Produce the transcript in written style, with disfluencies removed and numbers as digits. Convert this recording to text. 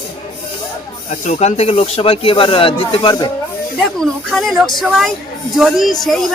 আচ্ছা, ওখান থেকে লোকসভায় কি এবার জিততে পারবে? দেখুন, ওখানে লোকসভায় যদি সেই।